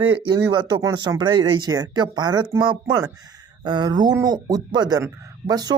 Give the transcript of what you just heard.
એવી વાતો પણ સંભળાઈ રહી છે કે ભારતમાં પણ રૂનું ઉત્પાદન 200.